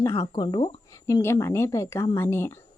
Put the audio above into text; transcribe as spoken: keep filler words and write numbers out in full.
ಹಾಕ್ಕೊಂಡು ನಿಮಗೆ ಮನೆ ಬೇಕಾ ಮನೆ.